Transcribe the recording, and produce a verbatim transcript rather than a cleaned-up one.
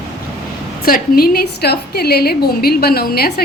चटणीने stuff केलेले बोंबील बनवण्यासाठी.